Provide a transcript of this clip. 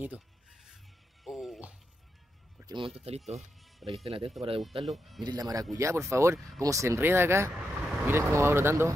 Oh, cualquier momento está listo. Para que estén atentos para degustarlo. Miren la maracuyá, por favor, cómo se enreda acá. Miren cómo va brotando.